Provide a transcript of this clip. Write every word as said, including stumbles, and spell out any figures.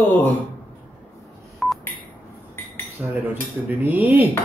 Salah diorang cerita benda ni.